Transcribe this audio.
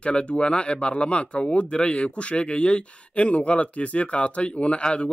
Kala duwanaa ee baarlamaanka uu diray ee ku sheegayey inuu qaladkiisii qaatay uuna aada uga.